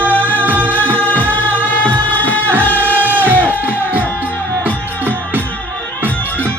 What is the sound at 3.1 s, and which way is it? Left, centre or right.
Music, right.